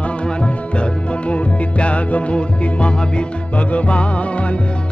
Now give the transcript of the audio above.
धर्ममूर्ति त्यागमूर्ति महावीर भगवान।